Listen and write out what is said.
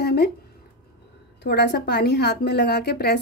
हमें थोड़ा सा पानी हाथ में लगा के प्रेस।